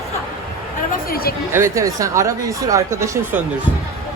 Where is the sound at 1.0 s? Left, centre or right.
Left.